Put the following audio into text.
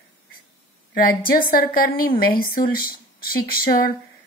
રાજ્ય સરકારની મહેસૂલ, શિક્ષણ.